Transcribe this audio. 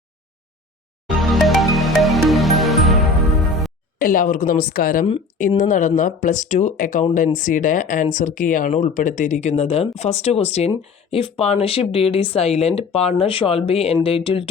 എല്ലാവർക്കും നമസ്കാരം. ഇന്ന് നടന്ന പ്ലസ് 2 അക്കൗണ്ടൻസിയുടെ ആൻസർ കീയാണ് ഉൾപ്പെടുത്തിയിരിക്കുന്നത്. First question: if partnership deed is silent, partner shall be entitled.